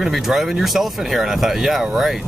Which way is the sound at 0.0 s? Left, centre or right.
Centre.